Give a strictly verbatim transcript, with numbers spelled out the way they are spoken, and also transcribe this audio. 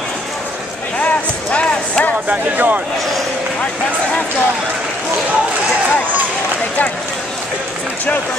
Pass, pass. Guard back, get guard. All right, pass the half guard. Get tight. Stay tight. To the choke.